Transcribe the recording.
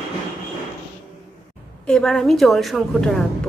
এবার আমি জল শঙ্খটা রাখবো।